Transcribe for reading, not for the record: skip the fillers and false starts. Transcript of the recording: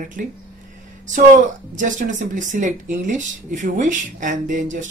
So just simply select English if you wish, and then just